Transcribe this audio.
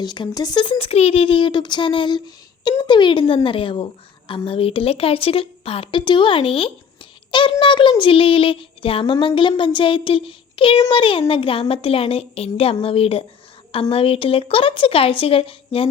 Welcome to Susan's creative YouTube channel. ഇന്നത്തെ വീട് എന്തെന്നറിയാവോ? അമ്മ വീട്ടിലെ കാഴ്ചകൾ പാർട്ട് 2 ആണേ. എറണാകുളം ജില്ലയിലെ രാമമംഗലം പഞ്ചായത്തിൽ കിഴുമുറി എന്ന ഗ്രാമത്തിലാണ് എന്റെ അമ്മ വീട്. അമ്മ വീട്ടിലെ കുറച്ച് കാഴ്ചകൾ ഞാൻ